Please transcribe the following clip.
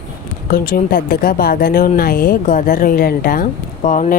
కొంచెం పెద్దగా బాగానే ఉన్నాయి గోదావరి రొయ్యలంట, బాగున్నాయి.